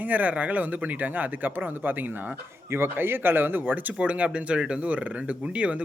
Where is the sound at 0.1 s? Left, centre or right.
Right.